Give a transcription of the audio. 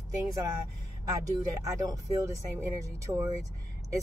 Things that I do that I don't feel the same energy towards. It's